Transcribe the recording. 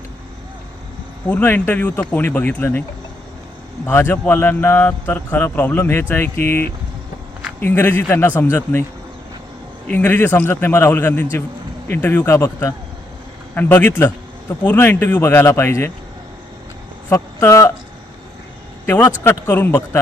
पूर्ण इंटरव्ह्यू तर कोणी बघितलं नाही. भाजपवाल्यांना तर खरा प्रॉब्लेम हेच आहे की इंग्रजी त्यांना समजत नाही. इंग्रजी समजत नाही, मग राहुल गांधींचे इंटरव्ह्यू का बघता? आणि बघितलं तर पूर्ण इंटरव्ह्यू बघायला पाहिजे, फक्त तेवढाच कट करून बघता.